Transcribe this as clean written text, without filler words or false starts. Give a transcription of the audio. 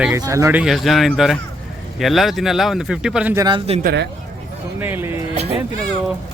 ಅಲ್ಲಿ ನೋಡಿ ಎಷ್ಟು ಜನ ನಿಂತವ್ರೆ. ಎಲ್ಲರೂ ತಿನ್ನಲ್ಲ, ಒಂದು 50% ಜನ ಅಂತೂ ತಿಂತಾರೆ. ಸುಮ್ಮನೆ ಇಲ್ಲಿ ಇನ್ನೇನು ತಿನ್ನೋದು?